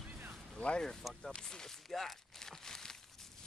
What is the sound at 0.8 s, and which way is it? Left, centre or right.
Speech, centre.